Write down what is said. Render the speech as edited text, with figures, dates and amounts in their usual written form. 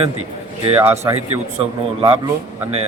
વિનંતી કે આ સાહિત્ય ઉત્સવનો લાભ લો અને.